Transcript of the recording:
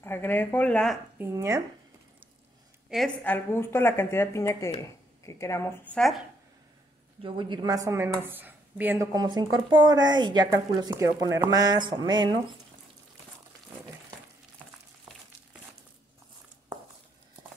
Agrego la piña. Es al gusto la cantidad de piña que queramos usar. Yo voy a ir más o menos viendo cómo se incorpora y ya calculo si quiero poner más o menos.